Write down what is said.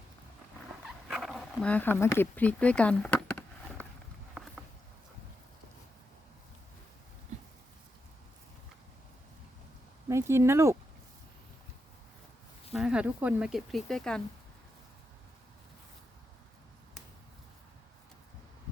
มาค่ะมาเก็บพริกด้วยกัน ไม่กินนะลูก มาค่ะทุกคนมาเก็บพริกด้วยกัน